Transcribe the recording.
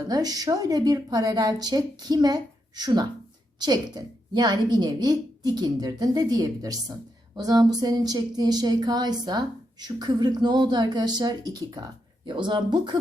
Şöyle bir paralel çek kime? Şuna. Çektin. Yani bir nevi dik indirdin de diyebilirsin. O zaman bu senin çektiğin şey K ise şu kıvrık ne oldu arkadaşlar? 2K. O zaman bu